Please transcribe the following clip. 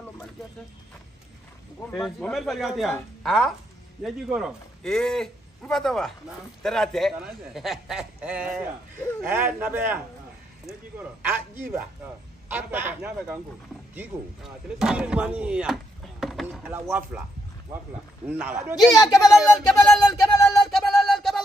Mohamed Faligati ya. Ah? Ɲɛji kɔrɔ. Ee, n fa tɔgɔ. Tara tɛ. Nabe yan. Ɲɛji kɔrɔ. Ah, jiba. Akpa. N y'a fɛ k'an ko. K'i ko. Mani ya. Ala 2000. 2000. Nala. Jiya kebelelel kebelelel kebelelel kebelelel.